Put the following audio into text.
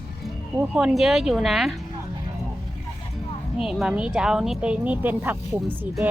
ผู้คนเยอะอยู่นะ นี่มามีจะเอานี่ไปนี่เป็นผักขมสีแด